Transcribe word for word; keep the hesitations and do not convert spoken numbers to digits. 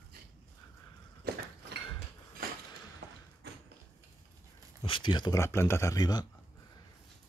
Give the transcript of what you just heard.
Hostia, todas las plantas de arriba.